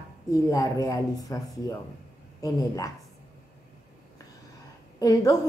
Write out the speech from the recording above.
y la realización en el As. El 2 de